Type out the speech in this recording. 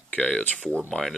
Okay, it's 4 minus.